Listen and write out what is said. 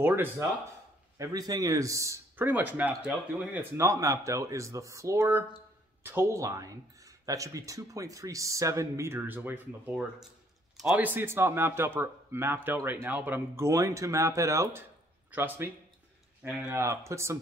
Board is up. Everything is pretty much mapped out. The only thing that's not mapped out is the floor toe line. That should be 2.37 meters away from the board. Obviously, it's not mapped out right now, but I'm going to map it out. Trust me. And put some